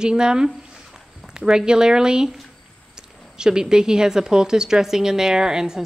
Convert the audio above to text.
Them regularly. He has a poultice dressing in there and some